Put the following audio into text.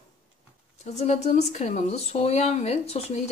Hazırladığımız kremamızı soğuyan ve sosunu iyice